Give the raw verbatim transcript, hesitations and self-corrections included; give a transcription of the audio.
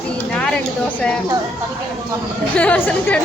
நான் ரெண்டு தோசை. வசனுக்கு.